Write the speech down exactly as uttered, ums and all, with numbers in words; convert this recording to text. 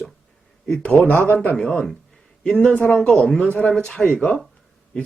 더 나아간다면 있는 사람과 없는 사람의 차이가.